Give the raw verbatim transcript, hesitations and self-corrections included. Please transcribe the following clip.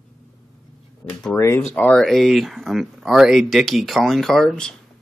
The Braves, R A um, R A Dickey calling cards.